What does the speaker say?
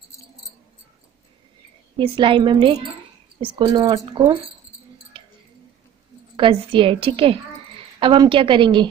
ये सिलाई में हमने इसको नॉट को कस दिया है, ठीक है। अब हम क्या करेंगे,